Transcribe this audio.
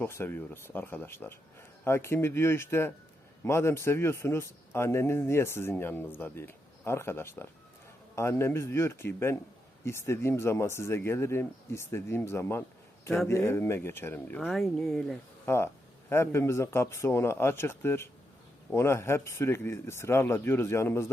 Çok seviyoruz arkadaşlar. Ha kimi diyor işte madem seviyorsunuz anneniz niye sizin yanınızda değil? Arkadaşlar annemiz diyor ki ben istediğim zaman size gelirim, istediğim zaman kendi evime geçerim diyor. Aynı öyle. Ha hepimizin kapısı ona açıktır. Ona hep sürekli ısrarla diyoruz yanımızda.